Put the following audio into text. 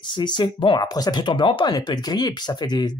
Bon, après, ça peut tomber en panne, elle peut être grillée, puis ça fait des,